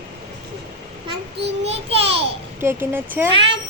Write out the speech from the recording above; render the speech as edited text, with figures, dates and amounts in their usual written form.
মা কিনেছে। কে কিনেছে?